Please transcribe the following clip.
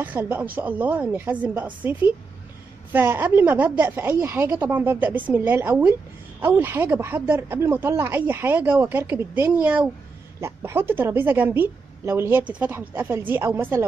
ندخل بقى ان شاء الله نخزن بقى الصيفي. فقبل ما ببدا في اي حاجة طبعا ببدا بسم الله الأول. أول حاجة بحضر قبل ما اطلع اي حاجة واكركب الدنيا لا، بحط ترابيزة جنبي لو اللي هي بتتفتح وتتقفل دي، أو مثلا.